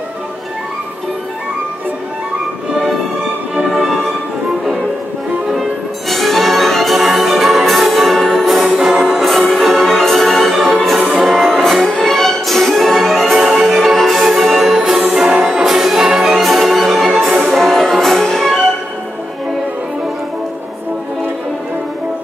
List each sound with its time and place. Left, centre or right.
2.7 s music: centre
5.5 s music: centre
8.7 s music: centre
9.2 s music: centre
15.0 s music: centre
15.6 s music: centre
16.3 s music: centre